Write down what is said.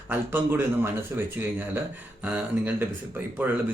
അല്പം കൂടി ഒന്ന് മനസ്സ് വെച്ച് കഴിഞ്ഞാൽ നിങ്ങളുടെ ഇപ്പോഴുള്ള.